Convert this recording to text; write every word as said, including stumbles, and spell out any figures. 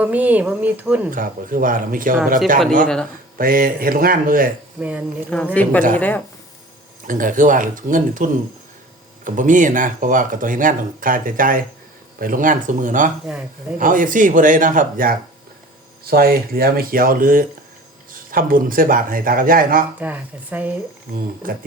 บ่มีบ่มีทุน ครับก็คือว่าเราไม่เกี่ยวกับไปรับจ้างเนาะไปเฮ็ดโรงงานเลย แม่นเฮ็ดโรงงาน ห้าสิบก็ดีแล้ว ถึงก็คือว่าเงินทุนก็บ่มีนะเพราะว่าก็ต้องเฮ็ดงานต้องค่าใช้จ่ายไปโรงงานซุมื้อเนาะ จ้าก็เลย เอา เอฟ ซี ผู้ใดนะครับ อยากซอยเหลือไม่เขียวหรือทำบุญใส่บาตรให้ตากับยายเนาะ จ้าก็ใส่ อืมก็